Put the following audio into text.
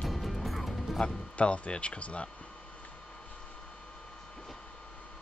I fell off the edge because of that.